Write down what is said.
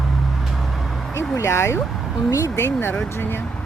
І гуляю у мій день народження.